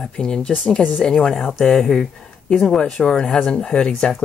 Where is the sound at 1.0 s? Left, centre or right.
Centre.